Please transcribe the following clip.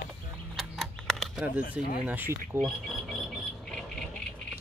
Tradycyjnie na sitku.